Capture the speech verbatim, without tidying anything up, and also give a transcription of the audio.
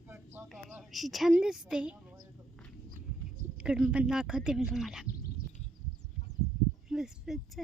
अशी छान दिसते. इकडून पण दाखवते मी तुम्हाला. बस बस.